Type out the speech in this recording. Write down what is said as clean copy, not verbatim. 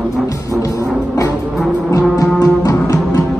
(no speech)